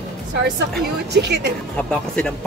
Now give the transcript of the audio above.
Sarsa Q chicken. Haba kasi ng